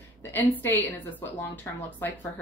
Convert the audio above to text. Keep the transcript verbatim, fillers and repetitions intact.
the end state and is this what long-term looks like for her?